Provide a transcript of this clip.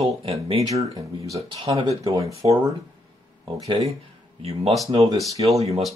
And major, and we use a ton of it going forward. Okay, you must know this skill. You must